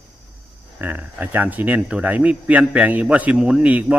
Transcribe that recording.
อาจารย์สิเน้นตัวใด มีเปลี่ยนแปลงอีกบ่ สิหมุนอีกบ่